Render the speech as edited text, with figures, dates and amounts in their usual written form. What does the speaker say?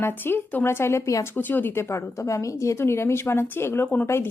বানাচ্ছি, তোমরা চাইলে পেঁয়াজ কুচিও দিতে পারো, তবে আমি যেহেতু নিরামিষ বানাচ্ছি এগুলো কোনোটাই।